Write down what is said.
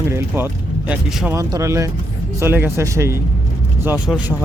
রেলপথ একই সমান্তরালে চলে গেছে সেই যশোর শহর।